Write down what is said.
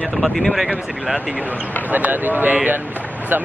Tempat ini mereka bisa dilatih gitu. Bisa dilatih juga dan bisa.